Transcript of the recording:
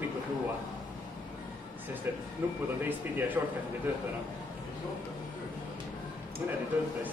Kuubikut luua. Sest et nupud on teistpidi ja shortcut'id ei tööta enam. Mõned ei tööta.